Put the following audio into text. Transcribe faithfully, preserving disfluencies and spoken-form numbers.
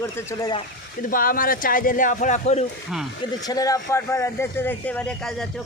করতে চলে যায়, কিন্তু বাবা মারা চায় যে লেখাপড়া করুক, হুম। কিন্তু ছেলেরা পর পর দেখতে দেখতে এবারে কাজ যাচ্ছে।